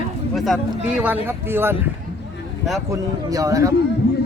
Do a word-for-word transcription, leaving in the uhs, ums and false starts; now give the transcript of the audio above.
บริษัท บี วัน ครับ บี วัน นะครับคุณเหี่ยวนะครับ